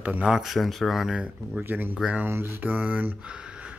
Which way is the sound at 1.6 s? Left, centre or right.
Right.